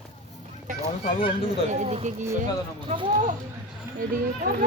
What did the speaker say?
এদিকে গিয়ে এদিকে।